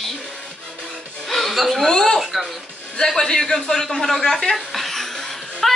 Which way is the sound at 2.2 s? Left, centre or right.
Centre.